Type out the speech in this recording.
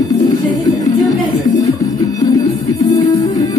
J'ai dit.